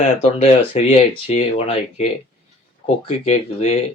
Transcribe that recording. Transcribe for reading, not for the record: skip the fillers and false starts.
தொண்டை சரியாயிடுச்சு ஓநாய்க்கு, கொக்கு கேட்குது.